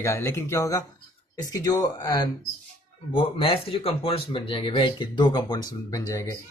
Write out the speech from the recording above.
लेकिन क्या होगा, इसकी जो वो मैस के जो कंपोनेंट्स बन जाएंगे, वेट के दो कंपोनेंट्स बन जाएंगे।